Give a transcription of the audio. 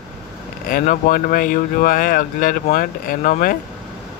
NO point में use हुआ है, auxiliary point NO में।